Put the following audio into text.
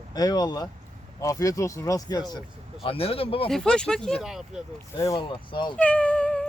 Eyvallah. Afiyet olsun, rast gelsin. Annene dön baba. Sefoş bakayım. Afiyet olsun. Eyvallah, sağ olun.